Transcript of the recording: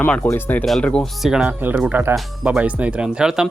ಮಾಡ್ಕೊಳ್ಳಿ ಸ್ನೇಹಿತರೆ. ಎಲ್ರಿಗೂ ಸಿಗೋಣ, ಎಲ್ರಿಗೂ ಟಾಟಾ ಬಾಬಾಯ್ ಸ್ನೇಹಿತರೆ ಅಂತ ಹೇಳ್ತಾ.